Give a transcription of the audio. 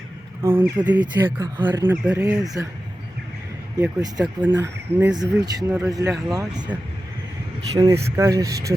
А вон подивіться, яка гарна береза. Якось так вона незвично розляглася, що не скажеш, що